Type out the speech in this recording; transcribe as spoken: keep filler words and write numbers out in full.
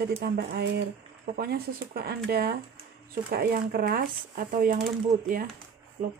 Ditambah air. Pokoknya sesuka Anda, suka yang keras atau yang lembut ya.